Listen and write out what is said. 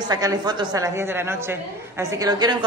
Sacarle fotos a las 10 de la noche. Así que lo quiero.